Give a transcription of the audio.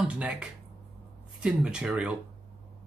Neck, thin material.